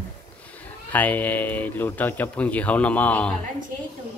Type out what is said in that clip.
Hais lus rau cov phooj ywg hauv no mog.